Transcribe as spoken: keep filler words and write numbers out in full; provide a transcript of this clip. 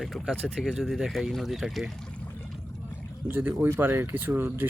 একটু কাছে থেকে যদি দেখাই নদীটাকে, যদি ওই পারের কিছু দৃশ্য।